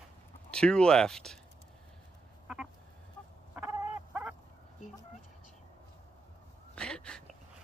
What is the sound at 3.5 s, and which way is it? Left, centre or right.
Fowl, centre.